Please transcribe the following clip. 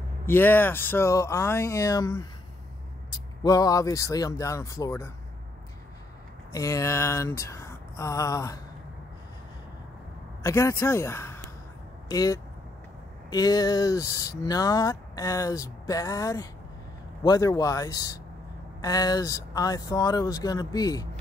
Yeah, so I am, well, obviously I'm down in Florida, and I gotta tell you, it is not as bad weather-wise as I thought it was gonna be.